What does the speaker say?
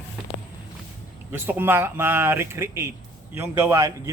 Gusto ko ma-recreate yung ginawa.